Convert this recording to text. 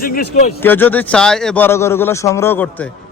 কেউ যদি চায় এই বড় গরুগুলো সংগ্রহ করতে,